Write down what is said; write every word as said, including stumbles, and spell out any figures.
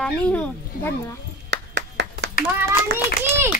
रानी हूँ। धन्यवाद। महारानी की।